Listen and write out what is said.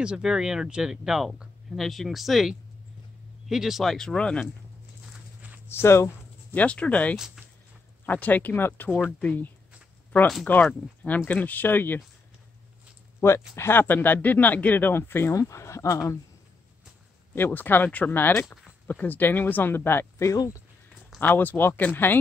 He's a very energetic dog, and as you can see, he just likes running. So yesterday, I take him up toward the front garden, and I'm going to show you what happened. I did not get it on film. It was kind of traumatic because Danny was on the back field. I was walking.